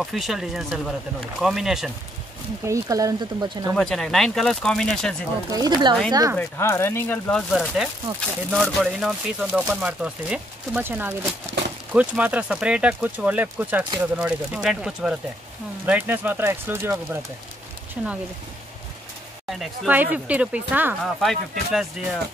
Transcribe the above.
Official designs ಅಲ್ಲಿ ಬರುತ್ತೆ ನೋಡಿ ಕಾಂಬಿನೇಷನ್. ಓಕೆ, ಈ ಕಲರ್ ಅಂತೂ ತುಂಬಾ ಚೆನ್ನಾಗಿದೆ. ತುಂಬಾ ಚೆನ್ನಾಗಿ 9 ಕಲರ್ಸ್ ಕಾಂಬಿನೇಷನ್ಸ್ ಇದೆ. ಓಕೆ, ಇದು ಬ್ಲೌಸ್? ಹಾ, ರನ್ನಿಂಗ್ ಅಲ್ಲಿ ಬ್ಲೌಸ್ ಬರುತ್ತೆ. ಇದು ನೋಡ್ಕೊಳ್ಳಿ, ಇನ್ನೊಂದು ಪೀಸ್ ಒಂದು ಓಪನ್ ಮಾಡಿ ತೋರಿಸ್ತೀವಿ. ತುಂಬಾ ಚೆನ್ನಾಗಿದೆ. ಕುಚ್ ಮಾತ್ರ ಸಪರೇಟ್ ಆಗಿ ಕುಚ್, ಒಳ್ಳೆ ಕುಚ್ ಹಾಕ್ಸಿರೋದು ನೋಡಿ, ಡಿಫ್ರೆಂಟ್ ಕುಚ್ ಬರುತ್ತೆ. ಬ್ರೈಟ್ನೆಸ್ ಮಾತ್ರ ಎಕ್ಸ್ಕ್ಲೂಸಿವ್ ಆಗಿ ಬರುತ್ತೆ. ಚೆನ್ನಾಗಿದೆ. ಅಂಡ್ 550 ರುಪೀಸಾ? ಹಾ, 550 ಪ್ಲಸ್.